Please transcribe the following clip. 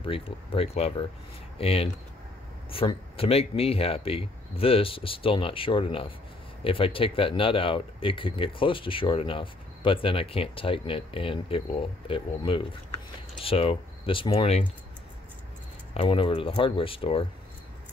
Brake lever. And to make me happy, this is still not short enough. If I take that nut out, it could get close to short enough, but then I can't tighten it and it will move. So this morning I went over to the hardware store.